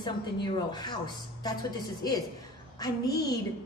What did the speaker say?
Something-year-old house. That's what this is. I need